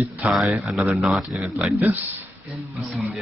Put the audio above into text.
Tie another knot in it like this.